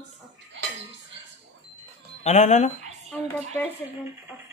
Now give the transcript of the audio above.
Ano? I'm the president of